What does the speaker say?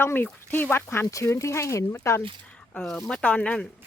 ต้องมีที่วัดความชื้นที่ให้เห็นเมื่อตอนนั้น